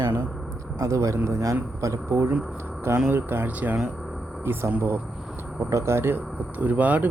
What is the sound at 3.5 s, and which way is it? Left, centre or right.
Speech, right.